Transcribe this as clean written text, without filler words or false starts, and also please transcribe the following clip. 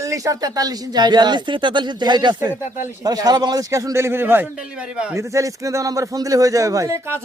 42 আর 43 ইঞ্চি height. 42 থেকে 43 ইঞ্চি height আছে। থেকে 43। তাহলে সারা বাংলাদেশ cash on delivery ভাই। ডেলিভারি ভাই। নিতে চাইলে স্ক্রিনে দেওয়া নাম্বারে ফোন দিলে হয়ে যাবে ভাই। কাজ।